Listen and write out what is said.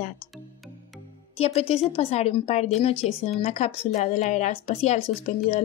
¿Te apetece pasar un par de noches en una cápsula de la era espacial suspendida?